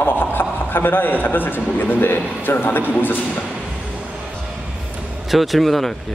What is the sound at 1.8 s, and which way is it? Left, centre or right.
A man's voice, left.